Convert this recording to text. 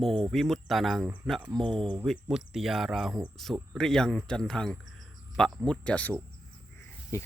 โมวิมุตตานังนะโมวิมุตติยาราหุสุริยังจันทัง ปะมุจจสุ นี่